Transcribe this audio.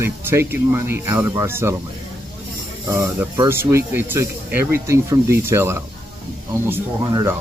They've taken money out of our settlement. The first week they took everything from detail out, almost $400.